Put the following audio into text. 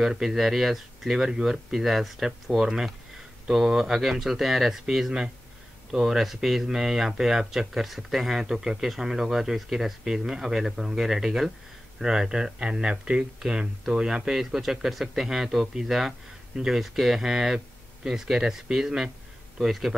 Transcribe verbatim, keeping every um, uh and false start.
Your pizzeria deliver your pizza step four में। तो आगे हम चलते हैं रेसिपीज़ में। तो रेसिपीज़ में यहाँ पे आप चेक कर सकते हैं तो क्या क्या शामिल होगा जो इसकी रेसिपीज़ में अवेलेबल होंगे। Radical writer N F T game. तो यहाँ पे इसको चेक कर सकते हैं। तो पिज़्ज़ा जो इसके हैं इसके रेसिपीज़ में, तो इसके।